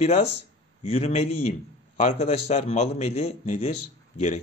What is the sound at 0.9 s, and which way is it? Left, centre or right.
Speech, left.